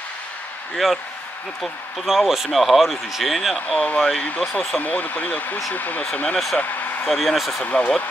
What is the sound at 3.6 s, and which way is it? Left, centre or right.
Speech, left.